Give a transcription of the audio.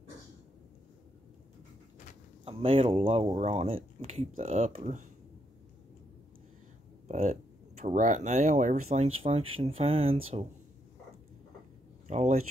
a metal lower on it and keep the upper. But for right now, everything's functioning fine, so I'll let